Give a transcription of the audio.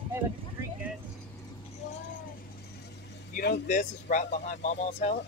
Hey, look at the creek, guys. You know, this is right behind Mama's house.